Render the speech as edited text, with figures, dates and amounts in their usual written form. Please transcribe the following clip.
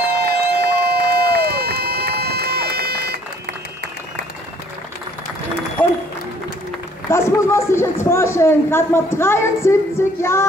Und das muss man sich jetzt vorstellen, gerade mal 73 Jahre.